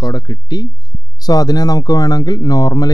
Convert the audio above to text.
അവിടെ കിട്ടി. സോ അതിനെ നമുക്ക് വേണമെങ്കിൽ നോർമലൈസ്.